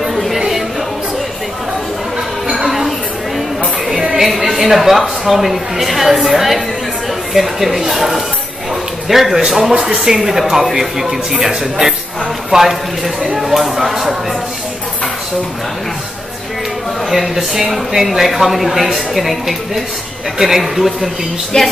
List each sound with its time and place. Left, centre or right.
2.5 s a sound: centre
4.2 s a woman's voice: centre
9.6 s a woman's voice: centre
12.4 s a woman's voice: centre
17.1 s a woman's voice: centre
21.5 s speech: left